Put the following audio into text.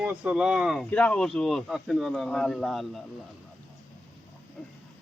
আসসালাম। কিতা খবর সবর? আছেন ভালা, আল্লাহ। আল্লাহ, আল্লাহ, আল্লাহ, আল্লাহ।